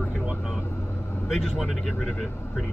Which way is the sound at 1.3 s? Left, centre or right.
Centre.